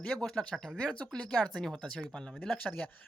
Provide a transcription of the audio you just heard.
एक गोष्ट लक्षात ठेवा, वेळ चुकली की अडचणी होतात शेळीपालनामध्ये, लक्षात घ्या.